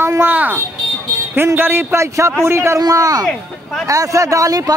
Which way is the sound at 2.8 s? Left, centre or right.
Right.